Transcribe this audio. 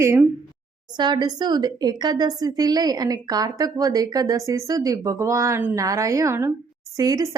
અષાઢ સુદ એકાદશીથી લઈ અને કારતક વદ એકાદશી સુધી ભગવાન નારાયણ ક્ષીર.